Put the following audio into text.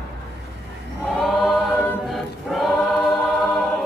On the